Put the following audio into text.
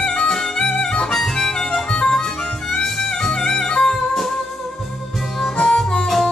(no speech)